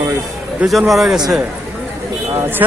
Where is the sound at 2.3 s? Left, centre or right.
Right.